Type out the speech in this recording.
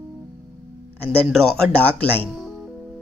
And then draw a dark line.